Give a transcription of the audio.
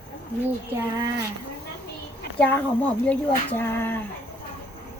นี่จ้า จ้าหอมๆยั่วๆจ้า